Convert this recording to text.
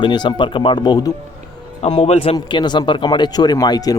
ನೀವು ಸಂಪರ್ಕ ಮಾಡಬಹುದು. ಆ ಮೊಬೈಲ್ ಸಂಖ್ಯೆಯನ್ನು ಸಂಪರ್ಕ ಮಾಡಿ ಹೆಚ್ಚುವರಿ ಮಾಹಿತಿಯನ್ನು.